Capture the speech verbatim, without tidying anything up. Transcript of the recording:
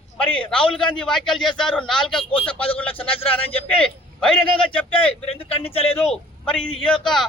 మరి రాహుల్ గాంధీ వ్యాఖ్యలు చేశారు, నాలుక కోస పదకొండు లక్షల నజరానా అని చెప్పి బహిరంగంగా చెప్తే మీరు ఎందుకు ఖండించలేదు? మరి ఈ యొక్క.